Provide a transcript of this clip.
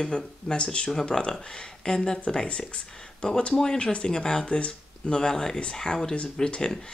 Give a message to her brother. And that's the basics. But what's more interesting about this novella is how it is written.